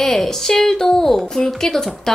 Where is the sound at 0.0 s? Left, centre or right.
Centre.